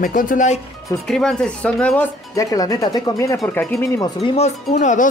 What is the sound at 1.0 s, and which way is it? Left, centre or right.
Speech, centre.